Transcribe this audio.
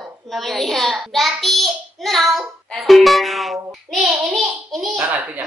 Oh iya. Berarti no. Nih, ini. Nah, itunya.